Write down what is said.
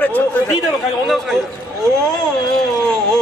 リーダーの感じ、女の人がいる。おお。